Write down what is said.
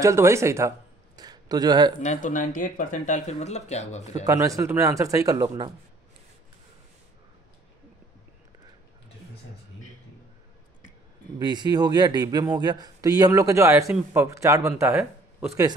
चल तो वही सही था। तो जो है नहीं तो 98 परसेंटाइल फिर मतलब क्या हुआ फिर? कन्वेंशनल तुमने आंसर सही कर लो अपना। बीसी हो गया, डीबीएम हो गया, तो ये हम लोग का जो आईआरसी में चार्ट बनता है उसके।